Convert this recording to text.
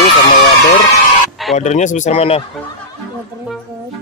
Sama wader. Wadernya sebesar mana?